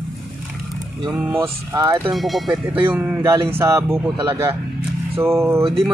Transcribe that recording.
Yung moss, ito yung cocopeat, ito yung galing sa buko talaga. So, hindi mo